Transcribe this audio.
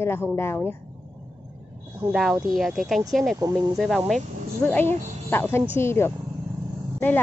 Đây là hồng đào nhé. Hồng đào thì cái cành chiết này của mình rơi vào 1,5 mét nhé, tạo thân chi được. Đây là.